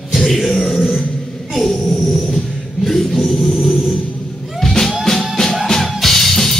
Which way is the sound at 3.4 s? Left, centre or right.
Centre.